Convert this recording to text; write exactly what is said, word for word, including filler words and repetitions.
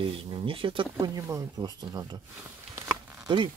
У них, я так понимаю, просто надо при.